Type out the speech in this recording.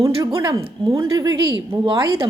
மூன்று குணம், மூன்று விழி, மூவாயுதம்.